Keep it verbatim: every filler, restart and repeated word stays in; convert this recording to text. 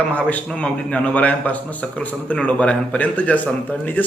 महावैष्णव माऊली ज्ञानोबारायांपासून सकल संत निळोबारायांपर्यंत ज्या संतांनी जे.